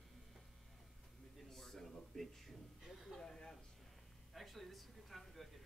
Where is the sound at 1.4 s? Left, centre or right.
Centre.